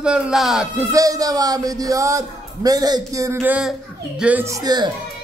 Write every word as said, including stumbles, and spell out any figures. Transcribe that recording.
Kuzey devam ediyor. Melek yerine geçti.